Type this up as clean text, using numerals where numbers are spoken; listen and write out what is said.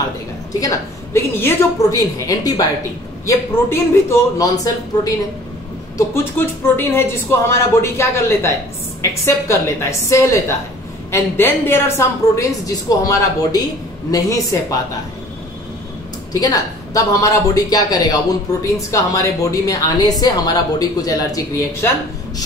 देगा, ठीक है ना। लेकिन ये जो प्रोटीन है एंटीबायोटिक, ये प्रोटीन भी तो non self protein है। तो कुछ कुछ प्रोटीन है जिसको हमारा बॉडी क्या कर लेता है, एक्सेप्ट कर लेता है, सह लेता है। And then there are some proteins जिसको हमारा बॉडी नहीं सह पाता है, ठीक है ना। तब हमारा बॉडी क्या करेगा, उन प्रोटीन्स का हमारे बॉडी में आने से हमारा बॉडी कुछ एलर्जिक रिएक्शन।